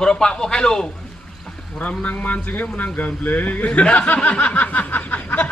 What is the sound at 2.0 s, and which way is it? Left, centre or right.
Speech, left.